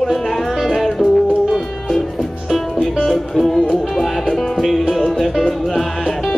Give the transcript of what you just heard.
Down that road, the picture gets a glow by the pale desert light.